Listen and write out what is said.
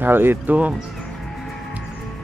Hal itu.